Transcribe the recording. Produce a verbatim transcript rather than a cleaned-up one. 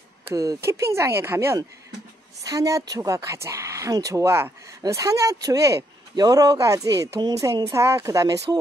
그 keeping장에 가면 산야초가 가장 좋아. 산야초에 여러 가지 동생사, 그 다음에 소.